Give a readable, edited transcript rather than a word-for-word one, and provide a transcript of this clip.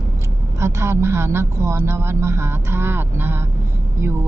พระธาตุมหานครนะวัดมหาธาตุนะคะ อยู่